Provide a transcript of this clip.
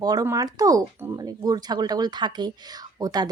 বড় মাঠ তো, মানে গরু ছাগল টাগল থাকে, ও তাদের।